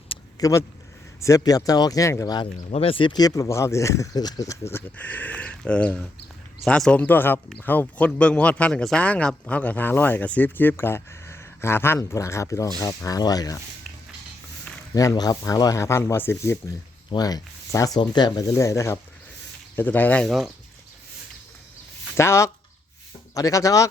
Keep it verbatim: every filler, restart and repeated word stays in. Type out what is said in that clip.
คือมาเสียเปรียบเจ้าออกแห้งแต่ว่านี่มันแม่นสิบคลิปหรือเปล่าครับนี่ เออ สะสมตัวครับเฮาคนเบิ่งบ่ฮอดพันก็สร้างครับเฮาก็ห้าร้อยก็สิบคลิปก็ ห้าพันพุ่นนะครับพี่น้องครับห้าร้อยครับ แม่นบ่ครับห้าร้อย ห้าพันบ่สิบคลิปนี่ว้ายสะสมแต้มไปเรื่อยๆนะครับ ก็จะได้ได้เนาะ จ้าออก สวัสดีครับจ้าออก